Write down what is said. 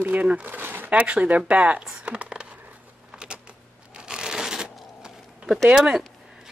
Actually, they're bats. But they haven't.